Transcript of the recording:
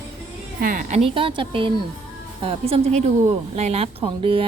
ค่ะ อันนี้ก็จะเป็นพี่ส้มจะให้ดูรายรับของเดือน